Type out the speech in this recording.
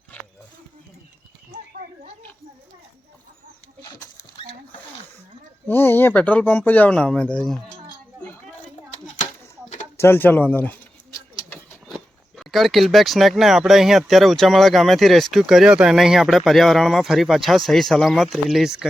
અહીંયા petrol pump જ આવ ના અમે તો અહીંયા. ચાલ ચાલ, વાંધો નહીં. એકડ કિલબેક સ્નેકને આપણે અહીં અત્યારે ઉંચામાળા ગામેથી રેસ્ક્યુ કર્યો હતો. એને અહીં આપણે પર્યાવરણમાં ફરી પાછા સહી સલામત રિલીઝ.